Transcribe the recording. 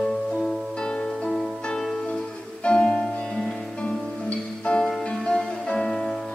(no speech)